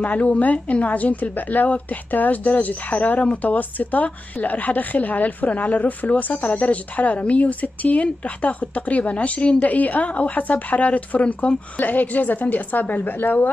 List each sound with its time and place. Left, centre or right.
0.0 s a woman's voice: left